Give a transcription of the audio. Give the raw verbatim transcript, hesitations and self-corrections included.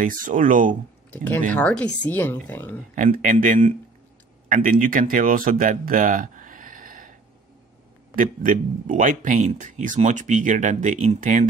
It's so low. They can then, hardly see anything. And and then and then you can tell also that the the the white paint is much bigger than the intended.